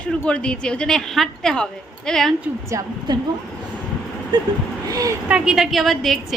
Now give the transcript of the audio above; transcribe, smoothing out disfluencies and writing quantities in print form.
শুরু করে দিয়েছে, ওই জন্য হাঁটতে হবে। দেখো এখন চুপচাপ, দেখো তাকিয়ে তাকিয়ে আবার দেখছে।